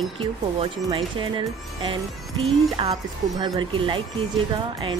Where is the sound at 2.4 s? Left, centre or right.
Centre.